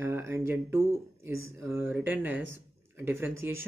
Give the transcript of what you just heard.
Engine 2 is written as differentiation.